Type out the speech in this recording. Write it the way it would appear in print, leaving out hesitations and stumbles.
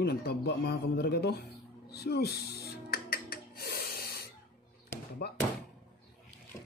Ang taba mga kamandaragat oh. Sus. Ang taba.